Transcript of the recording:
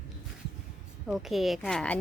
โอเคค่ะ